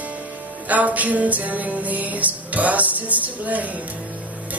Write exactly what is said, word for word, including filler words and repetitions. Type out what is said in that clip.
Without condemning these bastards to blame.